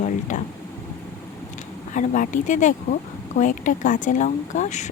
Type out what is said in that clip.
জলটা। আর বাটিতে দেখো কয়েকটা কাঁচা লঙ্কা।